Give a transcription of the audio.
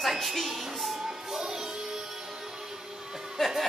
Say cheese.